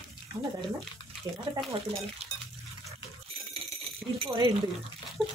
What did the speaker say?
അങ്ങനെ കിടന്ന് തേങ്ങ കിട്ടാൻ കുഴപ്പമില്ലല്ലോ. ഇതിൽ കുറേ ഉണ്ട്.